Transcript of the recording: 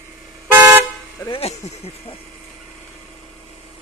अरे।